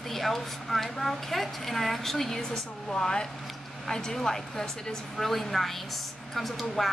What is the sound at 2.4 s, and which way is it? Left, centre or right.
A woman's voice, centre.